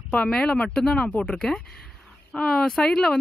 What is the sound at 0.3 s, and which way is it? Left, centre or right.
Speech, left.